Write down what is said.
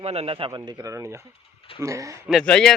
મને નથા પણ દીકરો રણિયો ને જઈએ.